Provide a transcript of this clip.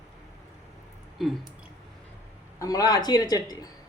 നമ്മൾ ആ ചീനച്ചട്ടി.